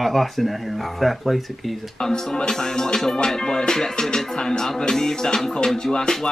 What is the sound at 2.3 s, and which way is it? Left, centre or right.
Music, centre.